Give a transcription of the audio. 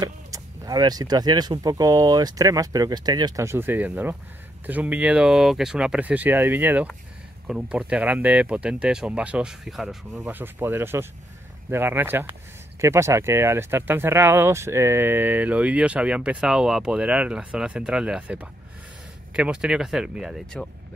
A ver, situaciones un poco extremas, pero que este año están sucediendo, ¿no? Este es un viñedo que es una preciosidad de viñedo, con un porte grande, potente, son vasos, fijaros, unos vasos poderosos de garnacha. ¿Qué pasa? Que al estar tan cerrados, el oidio se había empezado a apoderar en la zona central de la cepa. ¿Qué hemos tenido que hacer? Mira, de hecho,